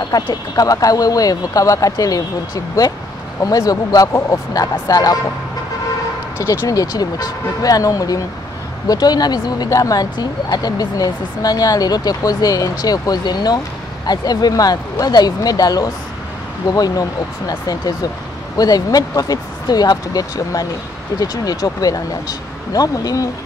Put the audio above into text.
Kaba kaweweevu, kaba katelevu nti gwe omwezi wegugwako ofuna akasaalako. Kyekyo ekirungi ekiri muki mukubeera n'omulimu. Gwe tolina bizibu bigamba nti ate bizinensi simanya leero tekoze, enkya ekoze. No, at every month, whether you've made a loss, gweoba olina okufuna sente zo. Whether you've made profits, still you have to get your money. Kyekyo ekirungi ekyokubeera naki n'omulimu.